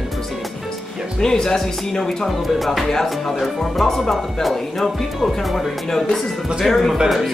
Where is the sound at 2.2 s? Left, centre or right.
Centre.